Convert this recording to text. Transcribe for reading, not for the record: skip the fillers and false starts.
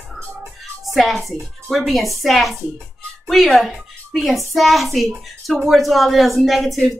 Sassy. We're being sassy. We are being sassy towards all those negative